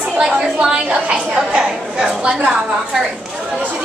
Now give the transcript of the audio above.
Like you're flying. Okay. Okay, go. One. Brava. Hurry.